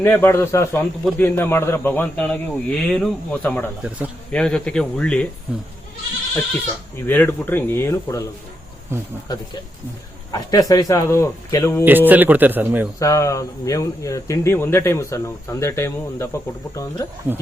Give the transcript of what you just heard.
ಬಾರ್ದು ಸರ್, ಸ್ವಂತ ಬುದ್ಧಿಯಿಂದ ಮಾಡಿದ್ರೆ ಭಗವಂತನಿಗೆ ಏನು ಮೋಸ ಮಾಡಲ್ಲ. ಸರಿ ಸರ್. ಮೇವಿನ ಜೊತೆಗೆ ಉಳ್ಳಿ, ಅಕ್ಕಿ ಸರ್, ಇವೆರಡು ಬಿಟ್ರೆ ಇನ್ನೇನು ಕೊಡಲ್ಲ ನಾವು. ಅದಕ್ಕೆ ಅಷ್ಟೇ ಸರಿ ಸರ್. ಅದು ಕೆಲವು ಎಷ್ಟು ಸಲ ಕೊಡ್ತಾರೆ ಸರ್ ಮೇವು? ಮೇವು ತಿಂಡಿ ಒಂದೇ ಟೈಮು ಸರ್. ನಾವು ಸಂಜೆ ಟೈಮು ಒಂದಪ್ಪ ಕೊಟ್ಬಿಟ್ಟು ಅಂದ್ರೆ.